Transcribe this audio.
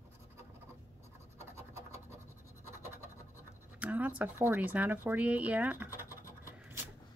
Oh, that's a 40, it's not a 48 yet.